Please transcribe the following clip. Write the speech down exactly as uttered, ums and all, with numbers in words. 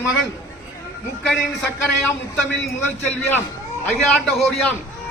மகன் முக்கணியின் சர்க்கரையாம், முத்தமிழ் முதல் செல்வியாம், அகிலாண்ட கோடியாம்.